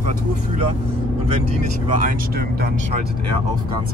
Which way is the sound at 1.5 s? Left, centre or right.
Right.